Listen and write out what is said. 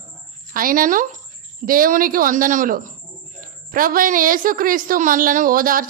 అయినను దేవునికి వందనములు. ప్రభు అయిన యేసుక్రీస్తు మనలను ఓదార్చు.